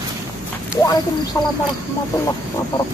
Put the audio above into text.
Waalaikumsalam warahmatullahi wabarakatuh.